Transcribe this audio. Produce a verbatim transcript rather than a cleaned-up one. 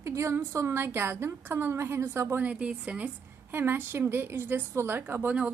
Videonun sonuna geldim. Kanalıma henüz abone değilseniz hemen şimdi ücretsiz olarak abone olabilirsiniz.